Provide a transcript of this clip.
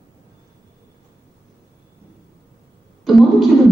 The molecular